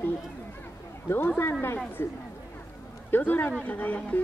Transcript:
ノーザンライツ、夜空に輝く。